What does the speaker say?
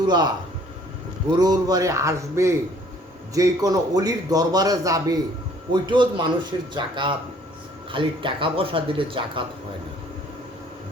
বন্ধুরা, গুরুর বাড়ি আসবে, যে কোনো অলির দরবারে যাবে, ওইটাও মানুষের জাকাত। খালি টাকা পয়সা দিলে জাকাত হয় না।